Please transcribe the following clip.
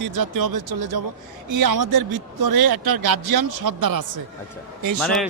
যেতে হবে, চলে যাব। এই আমাদের ভিতরে একটা গার্জিয়ান সর্দার আছে। আচ্ছা, এই মানে।